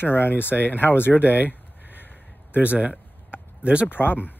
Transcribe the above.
Around and you say, and how was your day? There's a problem.